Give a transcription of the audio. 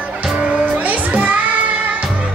Tuliskan.